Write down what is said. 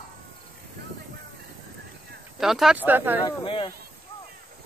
Don't touch that, honey. Come here.